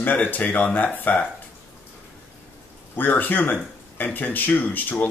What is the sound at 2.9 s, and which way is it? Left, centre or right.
Speech, left.